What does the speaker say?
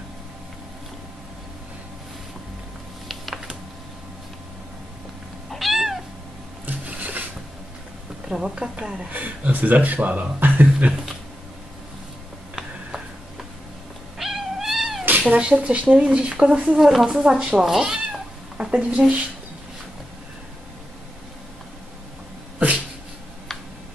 Provokatére. Asi začala, no. To naše třešňový dřívko zase začalo a teď vřeští.